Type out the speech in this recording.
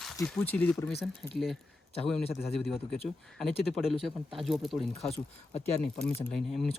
એ પૂછી લીધી પરમિશન, એટલે જાહું એમની સાથે સાજી બધી વાતો કરીશું. આ નીચેથી પડેલું છે, પણ તાજું આપણે તોડીને ખાશું. અત્યારની પરમિશન લઈને એમની.